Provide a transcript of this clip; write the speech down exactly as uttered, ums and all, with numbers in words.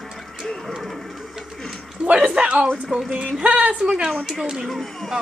What is that? Oh, it's Goldeen. Someone got with the Goldeen.